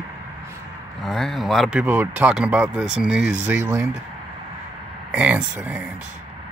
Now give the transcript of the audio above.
All right, and a lot of people were talking about this New Zealand incident.